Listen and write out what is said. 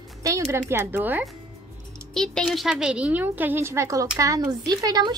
Tem o grampeador e tem o chaveirinho que a gente vai colocar no zíper da mochila.